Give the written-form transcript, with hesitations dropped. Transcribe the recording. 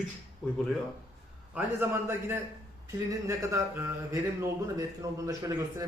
Güç uyguluyor. Aynı zamanda yine pilinin ne kadar verimli olduğunu ve etkin olduğunu da şöyle gösterebilirim.